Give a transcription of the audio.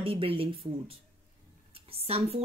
Bodybuilding foods. Some food.